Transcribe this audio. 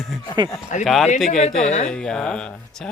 కార్తీక్ అయితే ఇక.